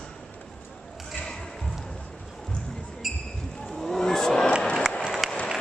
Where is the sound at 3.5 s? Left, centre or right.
Centre.